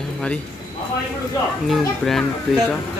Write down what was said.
हमारी new brand Brezza.